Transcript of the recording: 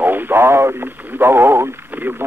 Но ударить удалось ему.